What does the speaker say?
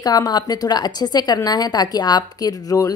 काम आपने थोड़ा अच्छे से करना है ताकि आपके रोल।